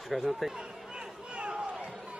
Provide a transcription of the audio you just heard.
Os gajos não têm.